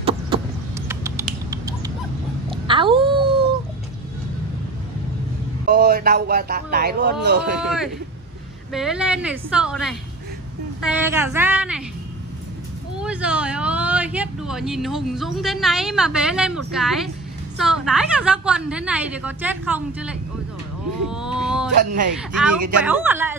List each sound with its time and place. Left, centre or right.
0.8 s typing: centre
2.6 s a sound: centre
5.7 s a man's voice: right
7.6 s speech: centre
13.0 s speech: centre